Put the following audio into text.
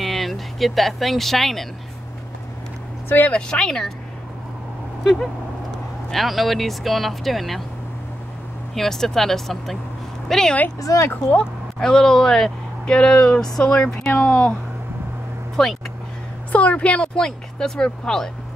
And get that thing shining. So we have a shiner. I don't know what he's going off doing now. He must have thought of something. But anyway, isn't that cool? Our little ghetto solar panel plank. Solar panel plank, that's what we call it.